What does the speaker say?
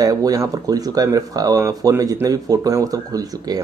है वो यहाँ पर खुल चुका है। मेरे फ़ोन में जितने भी फोटो हैं वो सब खुल चुके हैं।